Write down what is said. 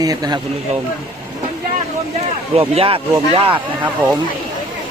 ตรนะครับคุณผู้ชม รวมญาติรวมญาตินะครับผม